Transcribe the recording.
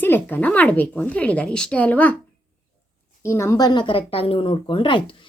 ಲೆಕ್ಕನ ಮಾಡಬೇಕು ಅಂತ ಹೇಳಿದ್ದಾರೆ. ಇಷ್ಟೇ ಅಲ್ವಾ? ಈ ನಂಬರ್ನ ಕರೆಕ್ಟಾಗಿ ನೀವು ನೋಡಿಕೊಂಡ್ರೆ ಆಯಿತು.